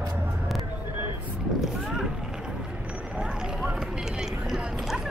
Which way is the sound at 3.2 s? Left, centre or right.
Right.